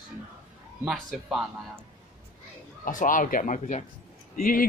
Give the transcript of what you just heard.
Massive fan I am. That's what I would get, Michael Jackson. You